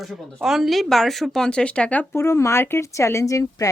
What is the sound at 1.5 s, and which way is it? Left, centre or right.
Speech, centre.